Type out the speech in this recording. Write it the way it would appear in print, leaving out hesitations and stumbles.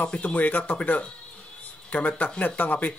අපි හිතමු ඒකත් අපිට කැමැත්තක් නැත්තම් අපි.